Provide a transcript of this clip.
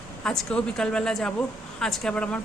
আজকেও বিকালবেলা যাব। আজকে আবার আমার